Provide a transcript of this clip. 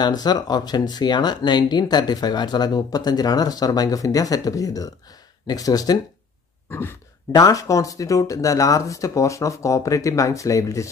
Answer option C ആണ്, 1935. 1935-ലാണ് Reserve Bank of India setup ചെയ്തത്. Next question, dash constitute the largest portion of cooperative banks liabilities.